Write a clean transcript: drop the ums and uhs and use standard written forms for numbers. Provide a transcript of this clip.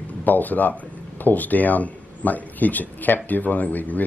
Bolt it up, pulls down, keeps it captive. I think we can really